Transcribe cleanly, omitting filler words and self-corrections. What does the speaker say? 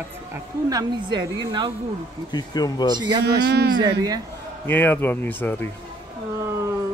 A tu na mizerię, na ogórki. Cucumbers. Czy jadłaś mizerię? Nie jadłam mizerii.